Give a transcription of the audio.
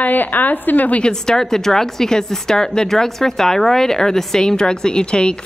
I asked him if we could start the drugs because the drugs for thyroid are the same drugs that you take